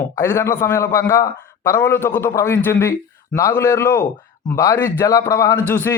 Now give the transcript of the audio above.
5 గంటల సమయంలో భాగంగా పరవలు తొక్కుతూ ప్రవహించింది. నాగులేరులో భారీ జల ప్రవాహాన్ని చూసి